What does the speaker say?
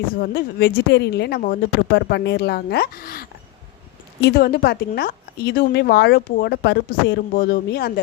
வந்து வெஜிடேரியன்லேயே நம்ம வந்து ப்ரிப்பேர் பண்ணிடலாங்க. இது வந்து பார்த்திங்கன்னா இதுவுமே வாழைப்பூவோட பருப்பு சேரும் போதுமே அந்த.